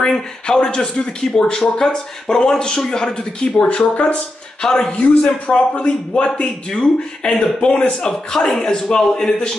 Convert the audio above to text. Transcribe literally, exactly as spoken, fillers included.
How to just do the keyboard shortcuts, but I wanted to show you how to do the keyboard shortcuts, how to use them properly, what they do, and the bonus of cutting as well in addition.